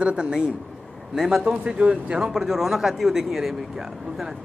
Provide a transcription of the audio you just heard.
नईम, नेमतों से जो चेहरों पर जो रौनक आती है वो देखेंगे, अरे भाई क्या बोलते हैं ना।